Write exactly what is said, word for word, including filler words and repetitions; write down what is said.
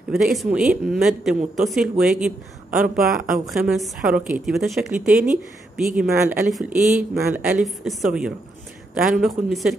يبقى ده اسمه إيه؟ مد متصل واجب أربع أو خمس حركات. يبقى ده شكل تاني بيجي مع الألف الايه؟ مع الألف الصغيرة. تعالوا ناخد مثال.